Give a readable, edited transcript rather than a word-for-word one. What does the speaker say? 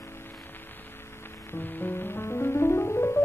(no speech)